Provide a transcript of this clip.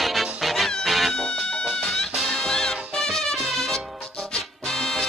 (no speech)